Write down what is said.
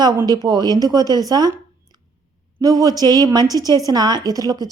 ఉండిపో. ఎందుకో తెలుసా? నువ్వు మంచి చేసిన ఇతరులకు.